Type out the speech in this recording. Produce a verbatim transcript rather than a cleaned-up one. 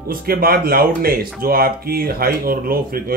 उसके बाद लाउडनेस, जो आपकी हाई और लो फ्रीक्वेंसी।